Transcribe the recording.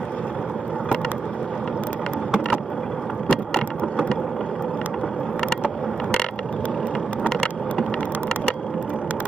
(no speech)